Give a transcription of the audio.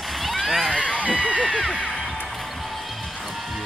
Ah, okay.